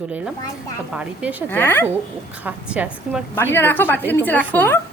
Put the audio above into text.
চলে এলাম। তা বাড়িতে এসে দেখো ও খাচ্ছে আইসক্রিম, আর বাটিটা রাখো, বাটিটা নিচে রাখো।